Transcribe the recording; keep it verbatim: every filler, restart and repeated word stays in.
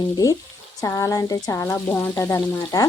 చాలా అంటే చాలా బాగుంటుంది అనమాట.